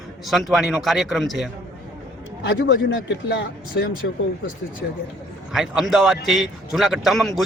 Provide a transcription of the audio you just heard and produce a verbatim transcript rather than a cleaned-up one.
સંતવાણીનો કાર્યક્રમ છે. આજુબાજુના કેટલા સ્વયંસેવકો ઉપસ્થિત છે અત્યારે? આ અમદાવાદથી જુનાગઢ તમામ.